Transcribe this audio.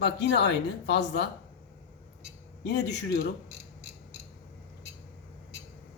Bak, yine aynı, fazla. Yine düşürüyorum.